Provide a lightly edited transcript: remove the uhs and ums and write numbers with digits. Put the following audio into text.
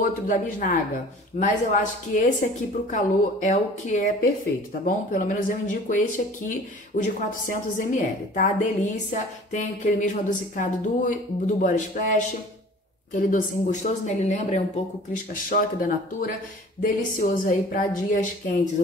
Outro da Bisnaga, mas eu acho que esse aqui pro calor é o que é perfeito, tá bom? Pelo menos eu indico este aqui, o de 400 ml, tá? Delícia, tem aquele mesmo adocicado do Body Splash, aquele docinho gostoso, né? Ele lembra um pouco o Crisca Choque da Natura, delicioso aí pra dias quentes.